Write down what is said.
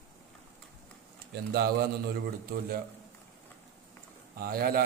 എന്താവുക എന്നൊന്നും ഒരു പിടുത്തമില്ല. ആയാൽ.